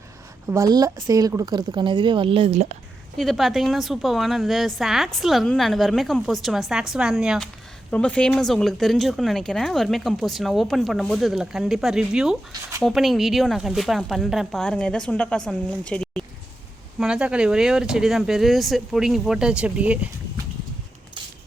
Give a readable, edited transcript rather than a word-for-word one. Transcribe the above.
வல்ல சேல் கொடுக்கறதுக்கான இதுவே வரல இதில். இது பார்த்தீங்கன்னா சூப்பரான இந்த சாக்ஸ்லேருந்து நான் vermi compost, socks வேன்யா ரொம்ப ஃபேமஸ், உங்களுக்கு தெரிஞ்சிருக்கும்னு நினைக்கிறேன். வெர்மி கம்போஸ்ட் நான் ஓப்பன் பண்ணும்போது இதில் கண்டிப்பாக review, opening video நான் கண்டிப்பாக பண்ணுறேன், பாருங்கள். இதான் சுண்டக்காய் சொன்ன செடி. மணத்தக்காளி ஒரே ஒரு செடி தான் பெருசு, பிடுங்கி போட்டாச்சு அப்படியே.